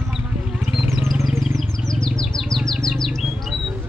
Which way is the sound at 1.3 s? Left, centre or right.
Centre.